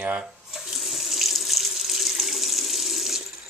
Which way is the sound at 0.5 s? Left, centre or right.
Centre.